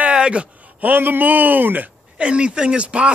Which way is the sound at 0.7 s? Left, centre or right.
Right.